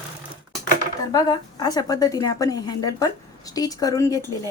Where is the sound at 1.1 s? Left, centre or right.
Centre.